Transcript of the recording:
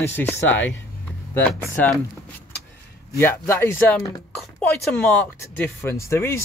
Honestly say that yeah, that is quite a marked difference. There is